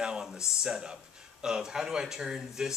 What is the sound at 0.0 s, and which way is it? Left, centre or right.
Speech, centre.